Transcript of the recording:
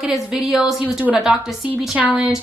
At his videos, he was doing a Dr. Sebi challenge.